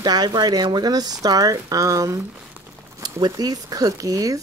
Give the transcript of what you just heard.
Dive right in. We're going to start with these cookies.